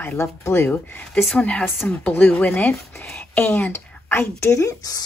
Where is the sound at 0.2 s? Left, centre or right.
Left.